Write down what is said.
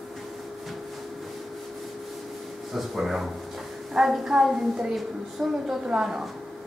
Să spunem. Radical din 3 plus 1, totul la 9.